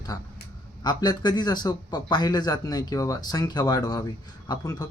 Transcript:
आपल्यात कधीच असं पाहिलं जात नाही की बाबा संख्या वाढवावी. आपण फक्त.